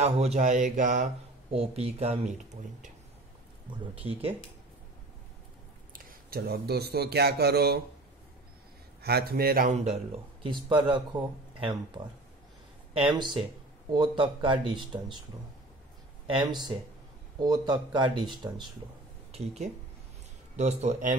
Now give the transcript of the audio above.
हो जाएगा? ओपी का मिड पॉइंट। बोलो ठीक है। चलो अब दोस्तों क्या करो, हाथ में राउंडर लो, किस पर रखो? एम पर। एम से ओ तक का डिस्टेंस लो, एम से ओ तक का डिस्टेंस लो, ठीक है दोस्तों। एम।